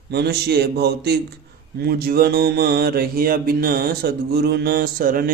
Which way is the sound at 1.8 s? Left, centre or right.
Right.